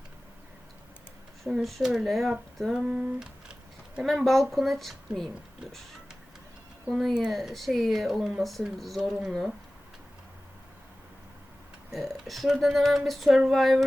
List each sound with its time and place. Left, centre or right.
1.5 s speech: centre
2.8 s a sound: centre
4.0 s speech: centre
7.0 s speech: centre
11.9 s speech: centre